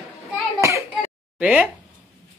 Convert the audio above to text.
रे।